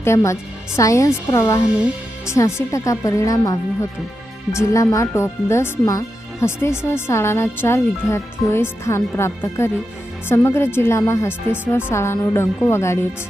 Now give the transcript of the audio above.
તેમજ સાયન્સ પ્રવાહનું 86% પરિણામ આવ્યું હતું. જિલ્લામાં ટોપ 10માં હસ્તેશ્વર શાળાના ચાર વિદ્યાર્થીઓએ સ્થાન પ્રાપ્ત કરી સમગ્ર જિલ્લામાં હસ્તેશ્વર શાળાનો ડંકો વગાડ્યો છે.